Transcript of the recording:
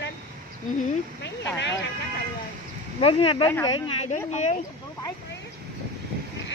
Mấy ngày nay là cả tuần rồi. Bưng vậy ngày được nhiêu?